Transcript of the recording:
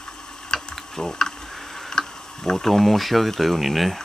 そう。冒頭申し上げたようにね。